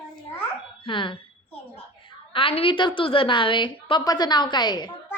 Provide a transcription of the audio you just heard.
हां, अन्वी तर तुझं नाव आहे. पप्पाचं नाव काय आहे?